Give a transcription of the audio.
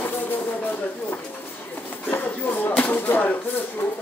Да, дернул. Кто-то дернул, кто-то ударил. Хорошо.